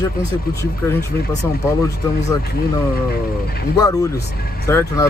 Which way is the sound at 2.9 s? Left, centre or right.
Left.